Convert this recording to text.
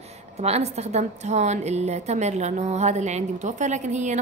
طبعا أنا استخدمت هون التمر لأنه هذا اللي عندي متوفر، لكن هي.